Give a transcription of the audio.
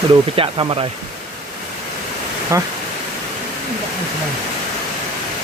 มาดูพี่จะทำอะไร ฮะ